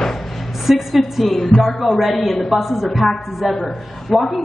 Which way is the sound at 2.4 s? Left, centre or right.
Centre.